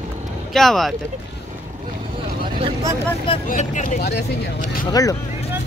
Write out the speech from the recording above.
क्या बात है, पकड़ लो।